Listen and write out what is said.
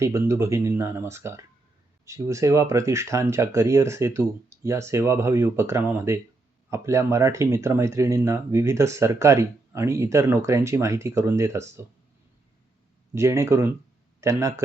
बंधू भगिनींना नमस्कार. शिवसेवा प्रतिष्ठानच्या करिअर सेतू या सेवाभावी उपक्रमामध्ये आपल्या मराठी मित्रमैत्रिणींना विविध सरकारी आणि इतर नोकऱ्यांची माहिती करून देत असतो, जेणेकरून त्यांना.